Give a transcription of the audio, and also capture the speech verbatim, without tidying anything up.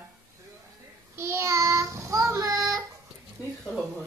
Ja, grommen. Niet grommen.